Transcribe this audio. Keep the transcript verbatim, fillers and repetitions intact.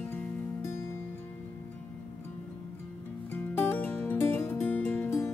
(no speech)